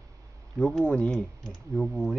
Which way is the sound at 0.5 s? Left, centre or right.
Centre.